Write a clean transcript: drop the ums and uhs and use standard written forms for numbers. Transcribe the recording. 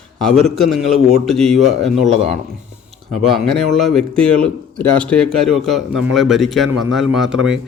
അവർക്ക് നിങ്ങൾ വോട്ട് ചെയ്യുക എന്നുള്ളതാണ്. അപ്പോൾ അങ്ങനെയുള്ള വ്യക്തികളും രാഷ്ട്രീയക്കാരുമൊക്കെ നമ്മളെ ഭരിക്കാൻ വന്നാൽ മാത്രമേ.